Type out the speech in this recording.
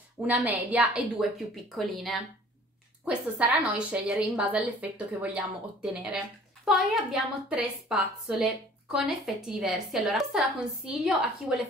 Una media e due più piccoline. Questo sarà a noi scegliere in base all'effetto che vogliamo ottenere. Poi abbiamo tre spazzole con effetti diversi. Allora, questa la consiglio a chi vuole